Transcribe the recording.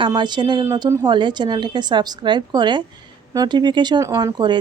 আমার চ্যানেলে নতুন হলে চ্যানেলটাকে সাবস্ক্রাইব করে নোটিফিকেশন অন করে।